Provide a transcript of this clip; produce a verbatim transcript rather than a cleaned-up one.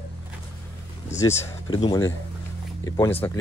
Здесь придумали японец наклеил.